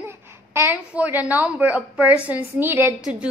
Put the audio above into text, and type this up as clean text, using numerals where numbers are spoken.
And for the number of persons needed to do